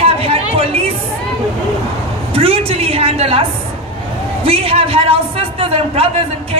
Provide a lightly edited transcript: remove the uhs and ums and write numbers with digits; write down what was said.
Have had police brutally handle us. We have had our sisters and brothers in